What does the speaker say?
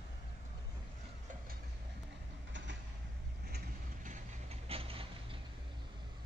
(no speech)